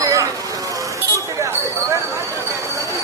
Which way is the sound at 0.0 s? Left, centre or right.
Right.